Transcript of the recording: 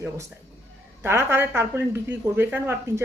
অবস্থায়। তারা তাদের তারপলিন বিক্রি করবে কেন? আর 3-4